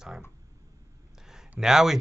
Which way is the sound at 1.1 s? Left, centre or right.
Centre.